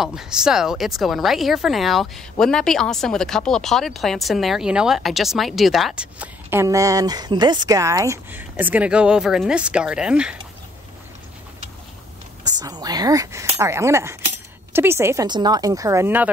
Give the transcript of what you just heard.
So it's going right here for now. Wouldn't that be awesome with a couple of potted plants in there? You know what? I just might do that. And then this guy is going to go over in this garden somewhere. All right, I'm going to be safe and to not incur another